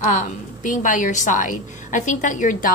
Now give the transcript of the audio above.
being by your side. I think that your